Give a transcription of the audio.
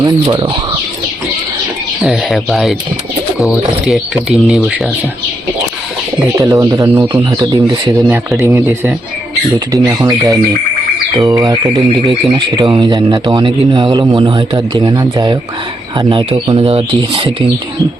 Comment করো। হ্যাঁ ভাই, কবুতরটি একটা ডিম নিয়ে বসে আছে। দেখতে হলে বন্ধুরা, নতুন হয়তো ডিম দিয়েছে, সেজন্য একটা ডিমই দিয়েছে, দুটো ডিম এখনও দেয়নি। তো একটা ডিম দিবে কিনা সেটাও আমি জানি না। তো অনেক দিন হয়ে গেলো, মনে হয় তো আর দেবে না। যাই হোক, আর নয়তো কোনো জায়গা দিয়েছে ডিম টিম।